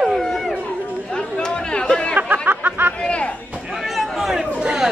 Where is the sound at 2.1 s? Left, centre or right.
Right.